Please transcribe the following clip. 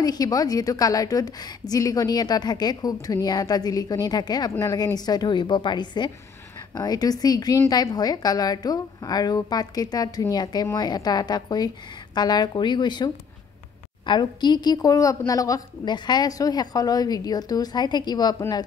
দেখিব, যিহেতু কালাৰটোত জিলিকনি এটা থাকে, খুব ধুনীয়া এটা জিলিকনি থাকে, আপোনালোকে নিশ্চয় ধৰিব পাৰিছে। এইটো C green type হয় কালাৰটো। আৰু পাতকেইটা ধুনীয়াকৈ মই এটা এটাকৈ কালাৰ কৰি গৈছোঁ। আৰু কি কি কৰোঁ আপোনালোকক দেখাই আছোঁ, শেষলৈ ভিডিঅ'টো চাই থাকিব আপোনালোকে।